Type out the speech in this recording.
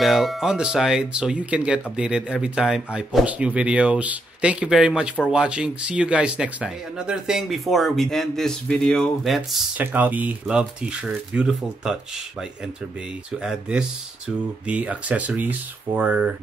Bell on the side so you can get updated every time I post new videos. Thank you very much for watching. See you guys next time. Okay, another thing before we end this video, let's check out the Love T-shirt, Beautiful Touch by Enterbay. To add this to the accessories for